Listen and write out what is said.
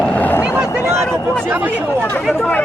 Ми вас взяли на роботу, а ви